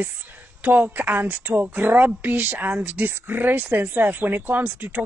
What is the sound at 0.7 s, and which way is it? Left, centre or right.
Speech, right.